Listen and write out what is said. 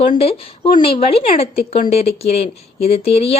கொண்டு உன்னை வழி நடத்தி கொண்டிருக்கிறேன். இது தெரியாத.